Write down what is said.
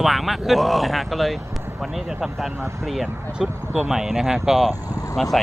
ว่างมากขึ้นนะฮะก็เลยวันนี้จะทำการมาเปลี่ยนชุดตัวใหม่นะฮะก็มาใส่